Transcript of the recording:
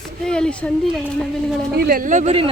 ಅಲ್ಲಿ ಸಂದಿಲೆಲ್ಲ ನವಿಲುಗಳೆಲ್ಲ. ಇಲ್ಲೆಲ್ಲ ಬರೀ.